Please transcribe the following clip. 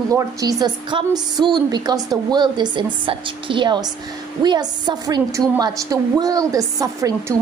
Lord Jesus, come soon, because the world is in such chaos. We are suffering too much. The world is suffering too.